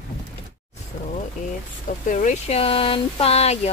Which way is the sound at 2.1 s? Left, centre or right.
Left.